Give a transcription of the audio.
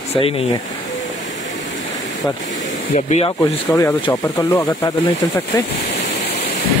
सही नहीं है। पर जब भी आओ कोशिश करो या तो चॉपर कर लो अगर पैदल नहीं चल सकते।